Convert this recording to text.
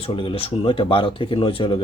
চলে গেলে 0, এটা 12 থেকে 9 চলে গেলে।